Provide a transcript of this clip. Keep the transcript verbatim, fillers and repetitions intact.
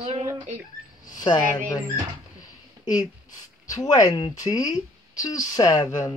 Seven. It's twenty to seven.